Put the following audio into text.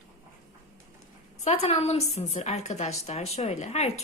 Zaten anlamışsınızdır arkadaşlar. Şöyle her